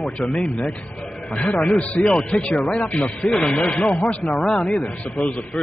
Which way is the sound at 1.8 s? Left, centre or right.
Centre.